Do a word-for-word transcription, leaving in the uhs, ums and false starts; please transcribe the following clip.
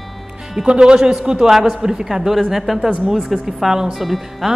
E quando hoje eu escuto Águas Purificadoras, né, tantas músicas que falam sobre ah,